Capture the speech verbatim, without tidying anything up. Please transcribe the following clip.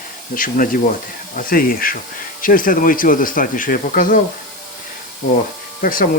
щоб надівати. А це є що. Через це, думаю, цього достатньо, що я показав. О, так само.